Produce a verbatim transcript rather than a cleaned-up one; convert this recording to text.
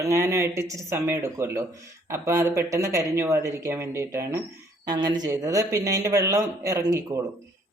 ഇറങ്ങാനായിട്ട് ഇച്ചിരി സമയം എടുക്കുമല്ലോ. അപ്പോൾ അത് പെട്ടെന്ന് കരിഞ്ഞു പോകാതിരിക്കാൻ വേണ്ടിയിട്ടാണ് അങ്ങനെ ചെയ്തത്. പിന്നെ അതിന്റെ വെള്ളം ഇറങ്ങിക്കോളും.